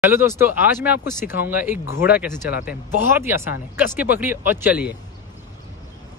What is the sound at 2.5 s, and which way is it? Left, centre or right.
Speech, left.